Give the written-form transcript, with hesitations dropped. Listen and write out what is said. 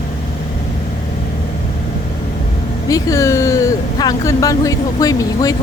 นี่คือทางขึ้นบ้านห้วยหมีห้วยโท